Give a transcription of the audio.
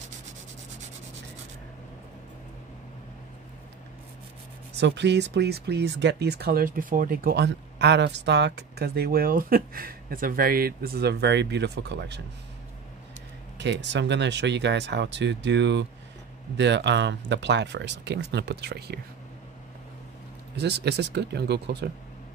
So please, please, please get these colors before they go on out of stock, because they will. This is a very beautiful collection. Okay, so I'm gonna show you guys how to do the plaid first. Okay, I'm just gonna put this right here. Is this good? You wanna go closer?